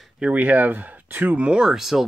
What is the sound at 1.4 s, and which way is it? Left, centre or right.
Speech, right.